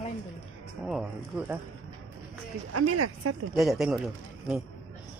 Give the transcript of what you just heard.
Lain dulu. Oh, good lah. Ambillah satu. Sekejap, tengok dulu. Ni.